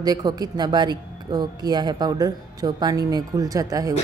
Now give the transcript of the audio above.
देखो कितना बारीक किया है पाउडर, जो पानी में घुल जाता है।